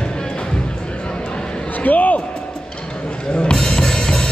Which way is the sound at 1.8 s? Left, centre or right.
Left.